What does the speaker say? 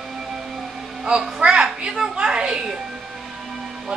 Oh crap, either way!